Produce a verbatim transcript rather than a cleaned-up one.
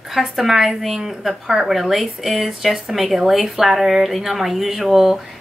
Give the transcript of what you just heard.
Customizing the part where the lace is just to make it lay flatter, you know, my usual.